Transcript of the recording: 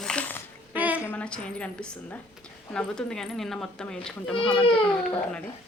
ఫేస్లో ఏమైనా చేంజ్ కనిపిస్తుందా? నవ్వుతుంది కానీ నిన్న మొత్తం ఏడ్చుకుంటా మొహం అంతా పెట్టుకుంటున్నది.